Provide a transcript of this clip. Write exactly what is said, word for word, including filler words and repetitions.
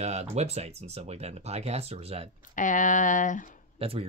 Uh, the websites and stuff like that, and the podcast, or is that? Uh, That's where you're.